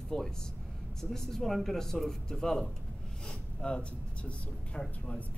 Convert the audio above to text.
Voice. So this is what I'm going to sort of develop to sort of characterize.